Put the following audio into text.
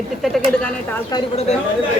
ടിക്കറ്റൊക്കെ എടുക്കാനായിട്ട് ആൾക്കാർ ഇവിടെ.